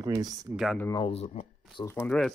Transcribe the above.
Green Garden, all those Wonder.